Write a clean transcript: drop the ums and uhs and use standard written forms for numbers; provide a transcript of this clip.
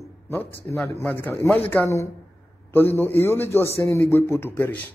Not Mazi Kanu. Mazi Kanu doesn't know. He only just sending Igbo people to perish.